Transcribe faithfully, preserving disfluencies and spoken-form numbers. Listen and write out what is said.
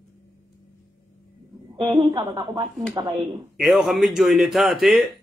Ee, hin qaba, qubaatti ni qaba ee. Yoo kan mijjooyne taate.